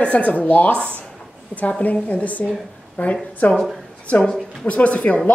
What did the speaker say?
A sense of loss that's happening in this scene, right? So we're supposed to feel